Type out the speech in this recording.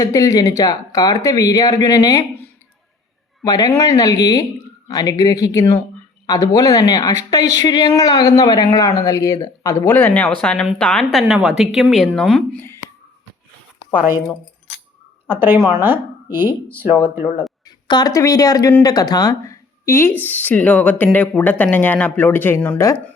ത്തിൽ ജനിച്ച കാർത്തവീര്യാർജുനനെ വരങ്ങൾ നൽകി അനുഗ്രഹിക്കുന്നു. അതുപോലെ തന്നെ അഷ്ടൈശ്വര്യങ്ങളാകുന്ന വരങ്ങളാണ് നൽകിയത്. അതുപോലെ തന്നെ അവസാനം താൻ തന്നെ വധിക്കും എന്നും പറയുന്നു. അത്രയുമാണ് ഈ ശ്ലോകത്തിലുള്ളത്. കാർത്തവീര്യാർജുനന്റെ കഥ ഈ ശ്ലോകത്തിന്റെ കൂടെ തന്നെ ഞാൻ അപ്ലോഡ് ചെയ്യുന്നുണ്ട്.